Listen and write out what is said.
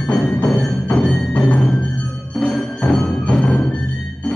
(no speech)